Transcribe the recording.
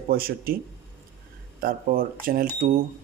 65, তারপর চ্যানেল 2।